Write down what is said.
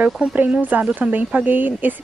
Eu comprei no usado também, paguei esse